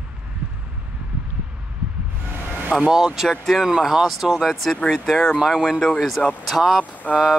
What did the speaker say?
I'm all checked in my hostel. That's it right there. My window is up top.